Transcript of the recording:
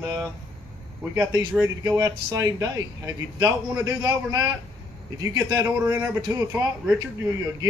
We got these ready to go out the same day. If you don't want to do the overnight, if you get that order in there by 2 o'clock, Richard, you'll get